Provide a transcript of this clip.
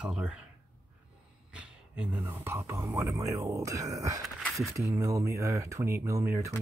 Color. And then I'll pop on one of my old 15 millimeter, 28 millimeter,